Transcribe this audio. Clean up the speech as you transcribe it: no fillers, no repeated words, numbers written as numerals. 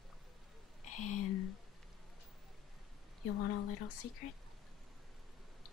And you want a little secret?